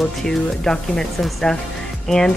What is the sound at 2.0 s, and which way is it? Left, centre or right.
Speech, centre.